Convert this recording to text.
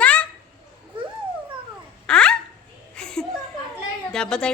దెబ్బ.